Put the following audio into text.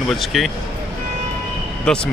बज के 10।